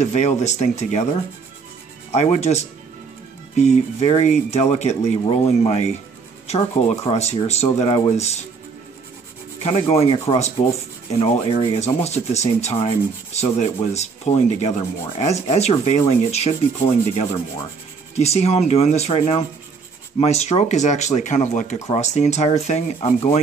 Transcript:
To veil this thing together, I would just be very delicately rolling my charcoal across here so that I was kind of going across both in all areas almost at the same time so that it was pulling together more. As you're veiling, it should be pulling together more. Do you see how I'm doing this right now? My stroke is actually kind of like across the entire thing. I'm going